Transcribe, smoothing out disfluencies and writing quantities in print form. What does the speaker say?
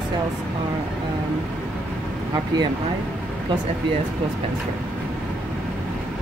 Cells are RPMI plus FBS plus Penstrep.